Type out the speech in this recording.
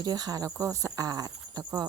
ด้วยค่ะ แล้วก็สะอาดแล้วก็